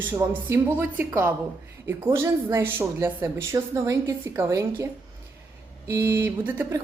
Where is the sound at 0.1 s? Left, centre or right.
Right.